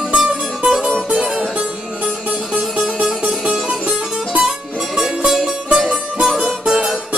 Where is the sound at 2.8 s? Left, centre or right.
Centre.